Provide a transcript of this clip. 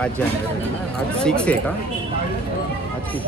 5 जानेवारी ना? आज 6 आहे का? आज किती?